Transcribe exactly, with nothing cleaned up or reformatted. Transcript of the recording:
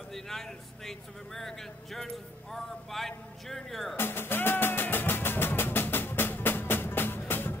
Of the United States of America, Joseph R. Biden Junior.